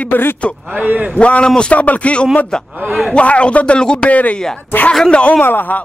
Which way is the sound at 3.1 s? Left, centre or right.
Left.